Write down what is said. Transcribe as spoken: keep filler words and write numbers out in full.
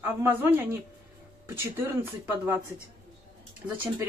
А в Амазоне они по четырнадцать, по двадцать. Зачем пере...